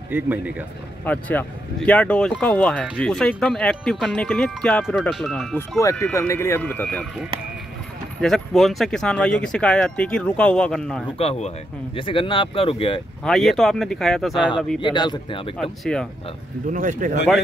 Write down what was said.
1 महीने के आसपास। अच्छा, क्या डोज रुका हुआ है उसे एकदम एक्टिव करने के लिए क्या प्रोडक्ट लगाएं? उसको एक्टिव करने के लिए अभी बताते हैं आपको। जैसे बहुत से किसान भाइयों की शिकायत आती है कि रुका हुआ गन्ना है। रुका हुआ है, जैसे गन्ना आपका रुक गया है। हाँ, ये तो आपने दिखाया था शायद अभी। ये डाल सकते हैं आप एकदम। अच्छा, दोनों का स्प्रे।